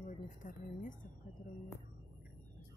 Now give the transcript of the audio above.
Сегодня второе место, в котором мы.